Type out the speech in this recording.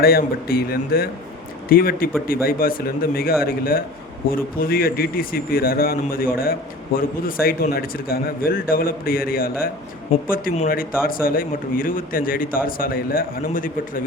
காடையாம்பட்டியிலேருந்து தீவட்டிப்பட்டி பைபாஸிலேருந்து மிக அருகில் ஒரு புதிய டிடிசிபி ரெரா அனுமதியோட ஒரு புது சைட் ஒன்று அடிச்சிருக்காங்க. வெல் டெவலப்டு ஏரியாவில் 33 அடி தார் சாலை மற்றும் 25 அடி தார் சாலையில் அனுமதி பெற்ற.